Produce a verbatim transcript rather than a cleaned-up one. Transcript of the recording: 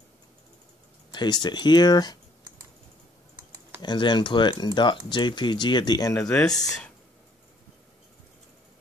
Paste it here, and then put dot J P G at the end of this.